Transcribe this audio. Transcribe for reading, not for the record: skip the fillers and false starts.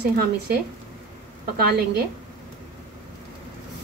से हम इसे पका लेंगे।